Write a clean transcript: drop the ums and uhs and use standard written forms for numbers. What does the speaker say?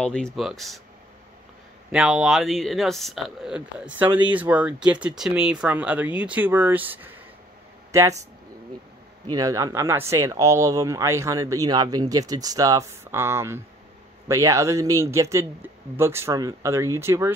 All these books. Now, a lot of these, you know, some of these were gifted to me from other YouTubers. That's, you know, I'm not saying all of them I hunted, but, you know, I've been gifted stuff. But yeah, other than being gifted books from other YouTubers.